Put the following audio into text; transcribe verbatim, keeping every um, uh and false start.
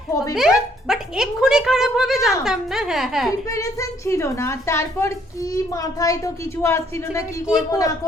হবে, বাট এক্ষুনি খারাপ হবে জানতাম না। হ্যাঁ হ্যাঁ প্রিপারেশন ছিল না। তারপর কি মাথায় তো কিছু আসছিল না, কি করবো না।